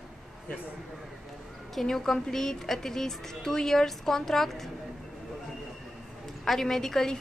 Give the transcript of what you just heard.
Yes. Can you complete at least 2 years contract? Are you medically